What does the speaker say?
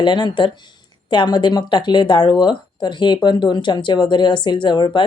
झाल्यानंतर त्यामध्ये मग टाकले डाळवं, तर हे पण 2 चमचे वगैरे असेल जवळपास.